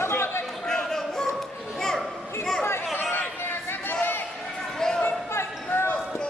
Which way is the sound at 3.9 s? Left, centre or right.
Left.